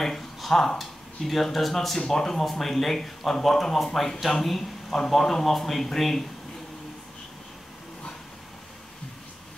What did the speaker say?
Heart. He does not say bottom of my leg or bottom of my tummy or bottom of my brain.